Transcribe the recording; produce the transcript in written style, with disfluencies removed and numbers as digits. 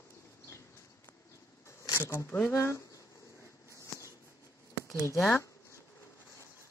Se comprueba que ya.